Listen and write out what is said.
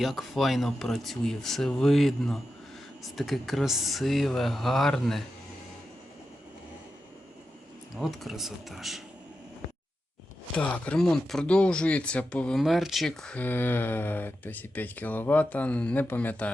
Як файно працює, все видно. Все таке красиве, гарне. От красота ж. Так, ремонт продовжується, ПВМерчик 5,5 кВт. Не пам'ятаю.